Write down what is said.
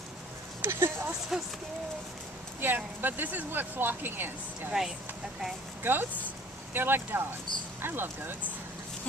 They're all so scared. Yeah, but this is what flocking is, guys. Right, okay. Goats, they're like dogs. I love goats.